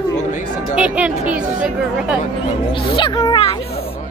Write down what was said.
Well, the Mason guy. Candy Sugar Rush. Sugar Rush.